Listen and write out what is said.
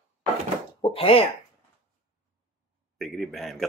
With Pam. Biggity bam. Got